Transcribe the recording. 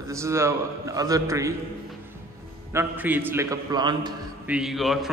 This is another tree. Not tree, it's like a plant we got from.